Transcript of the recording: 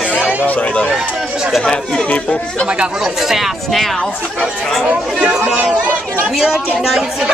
Saw the happy people. Oh my God, we're going fast now. We left at 9:16.